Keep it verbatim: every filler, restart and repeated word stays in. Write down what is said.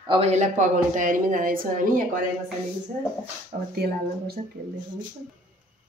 अब यसलाई पकाउने तयारीमा जाँदैछौँ हामी। यहाँ कराई बसालेको छ, अब तेल हाल्नुपर्छ, तेल देखाउँछ।